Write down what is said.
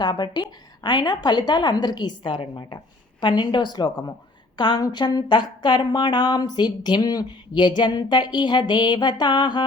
కాబట్టి ఆయన ఫలితాలు అందరికీ ఇస్తారనమాట. 12వ శ్లోకము. కాంక్షంతః కర్మణాం సిద్ధిం యజంత ఇహ దేవతాః.